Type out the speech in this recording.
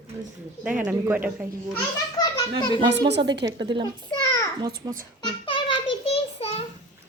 দেখেন আমি কয়টা খাই। মচমচা দেখে একটা দিলাম, মচমচা। ডাক্তার বাবি দিছে।